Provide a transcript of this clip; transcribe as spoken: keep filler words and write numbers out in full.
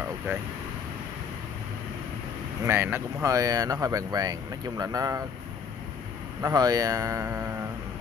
Ok. Này nó cũng hơi nó hơi vàng vàng, nói chung là nó nó hơi.